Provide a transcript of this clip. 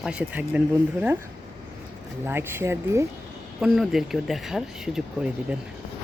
পাশে থাকবেন বন্ধুরা, লাইক শেয়ার দিয়ে অন্যদেরকেও দেখার সুযোগ করে দিবেন।